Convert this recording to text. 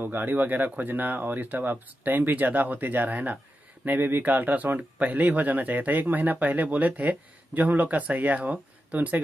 गाड़ी वगैरह खोजना और इस सब अब टाइम भी ज़्यादा होते जा रहा है ना। नई बेबी का अल्ट्रासाउंड पहले ही हो जाना चाहिए था, एक महीना पहले बोले थे जो हम लोग का सहिया हो तो उनसे।